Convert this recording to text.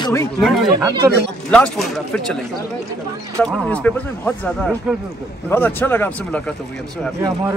Last photograph, फिर चलेंगे। सबको न्यूज़पेपर्स में बहुत ज्यादा, बहुत अच्छा लगा आपसे मुलाकात हो गई। I am so happy.